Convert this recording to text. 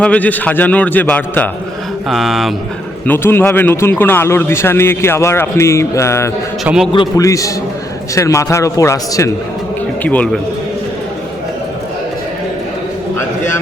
ভাবে যে সাজানোর যে বার্তা, নতুনভাবে নতুন কোনো আলোর দিশা নিয়ে কি আবার আপনি সমগ্র পুলিশের মাথার ওপর আসছেন, কি বলবেন? আজকে।